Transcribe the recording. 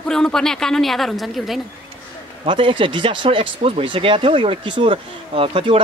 पुर्याउनु पर्ने कानुनी आधार हुन्छन् कि हुँदैन? उहाँ त एक डिजास्टर एक्सपोज भइसकेको थियो। एउटा किशोर कतिवटा।